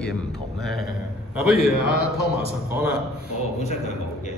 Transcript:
嘢唔同咧？嗱，不如阿 Thomas 講啦。哦，本身佢係冇嘅。